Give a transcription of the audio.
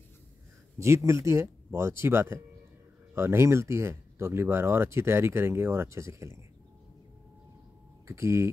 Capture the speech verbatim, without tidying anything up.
जीत मिलती है बहुत अच्छी बात है, और नहीं मिलती है तो अगली बार और अच्छी तैयारी करेंगे और अच्छे से खेलेंगे, क्योंकि।